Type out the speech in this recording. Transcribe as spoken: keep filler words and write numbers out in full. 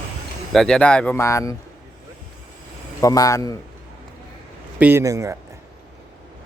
แต่จะได้ประมาณ ประมาณ ปีหนึ่งอะ